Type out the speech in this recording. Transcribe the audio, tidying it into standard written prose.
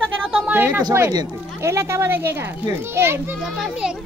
Que no tomó avena Tiene que ser obediente. Él acaba de llegar. ¿Quién? Él. Yo también.